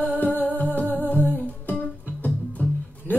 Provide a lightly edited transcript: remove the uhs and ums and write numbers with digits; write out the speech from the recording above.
Ne